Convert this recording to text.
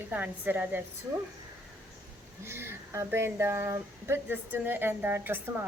കാണിച്ചു തരാൻ വിചാരിച്ചു. അപ്പോൾ എന്താ, ഇപ്പം ജസ്റ്റ് ഒന്ന് എന്താ ഡ്രസ്സ്.